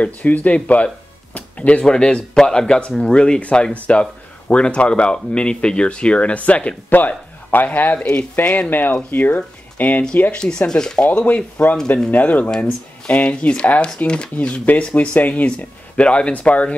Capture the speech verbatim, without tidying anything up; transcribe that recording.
Tuesday, but it is what it is. But I've got some really exciting stuff. We're gonna talk about minifigures here in a second, but I have a fan mail here, and he actually sent this all the way from the Netherlands, and he's asking, he's basically saying he's that I've inspired him.